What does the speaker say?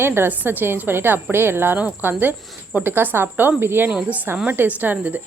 ட்ரெஸ்ஸை சேஞ்ச் பண்ணிவிட்டு அப்படியே எல்லோரும் உட்காந்து ஒட்டுக்கா சாப்பிட்டோம். பிரியாணி வந்து செம்ம டேஸ்ட்டாக இருந்தது.